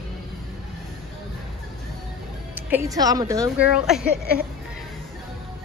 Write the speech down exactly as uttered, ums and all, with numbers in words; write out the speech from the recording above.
Can you tell I'm a Dove girl?